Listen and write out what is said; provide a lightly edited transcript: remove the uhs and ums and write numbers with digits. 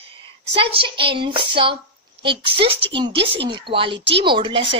Such n's exist in this inequality modulus.